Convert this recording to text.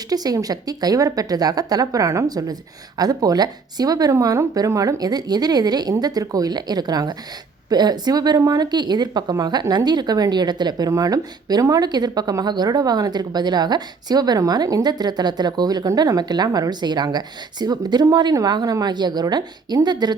செய்யும் சக்தி கைவரப்பெற்றதாக தலபுராணம் சொல்லுது. அதுபோல் சிவபெருமானும் பெருமாளும் எதிரெதிரே இந்த திருக்கோயிலில் இருக்கிறாங்க. சிவபெருமானுக்கு எதிர்பக்கமாக நந்தி இருக்க வேண்டிய இடத்துல பெருமாளும், பெருமாளுக்கு எதிர்பக்கமாக கருட வாகனத்திற்கு பதிலாக சிவபெருமானும் இந்த திருத்தலத்தில் கோவில் கொண்டு நமக்கெல்லாம் அருள் செய்கிறாங்க. திருமாலின் வாகனமாகிய கருடன் இந்த